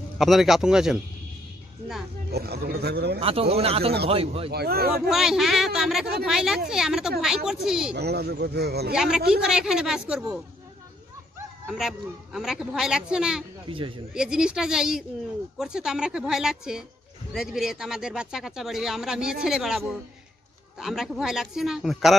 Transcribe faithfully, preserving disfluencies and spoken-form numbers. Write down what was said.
আপনারা কি আতঙ্ক আছেন? না। আতঙ্ক মানে আতঙ্ক, ভয় ভয়। ও ভয়, হ্যাঁ, তো আমরা তো ভয় লাগছে, আমরা তো ভয় করছি যে আমরা কি করে এখানে বাস করব। আমরা আমরা কি ভয় লাগছে না? কি চাইছেন? এই জিনিসটা যে এই, উম, করছে তো আমরা ভয় লাগছে। রাজবীরে তো আমাদের বাচ্চা কাচ্চা বাড়বে, আমরা মেয়ে ছেলে বাড়াবো, তো আমরা কি ভয় লাগছে না? মানে কারা?